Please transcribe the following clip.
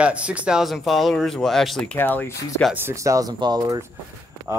Got 6,000 followers. Well, actually, Callie, she's got 6,000 followers.